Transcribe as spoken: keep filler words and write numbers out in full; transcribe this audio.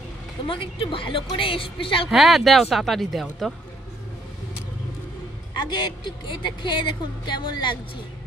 তোমাকে একটু ভালো করে স্পেশাল। হ্যাঁ দাও, তাড়াতাড়ি দাও তো। আগে একটু এটা খেয়ে দেখুন কেমন লাগছে।